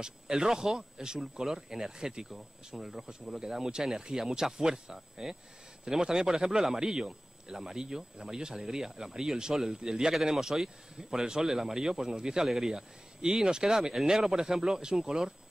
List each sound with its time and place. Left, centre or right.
0.0 s a man's voice: centre